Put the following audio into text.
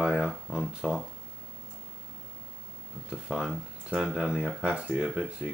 Layer on top of the phone. Turn down the opacity a bit so you